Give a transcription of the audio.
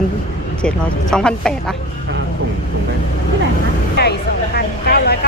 700 2,800อ่ะ ส่งได้ ที่ไหนคะไก่2,900